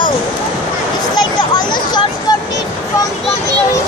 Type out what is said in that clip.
It's like the all the shortcut is from.